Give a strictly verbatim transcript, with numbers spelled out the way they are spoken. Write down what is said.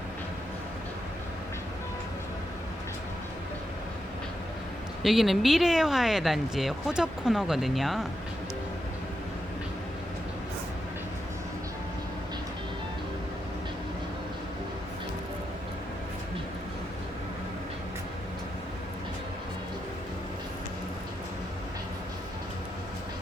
여기는 미래화훼단지의 호접 코너거든요.